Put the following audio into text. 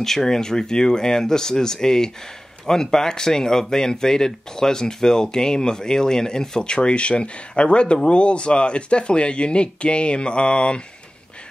Centurion's Review, and this is a unboxing of They Invaded Pleasantville, game of alien infiltration. I read the rules. It's definitely a unique game.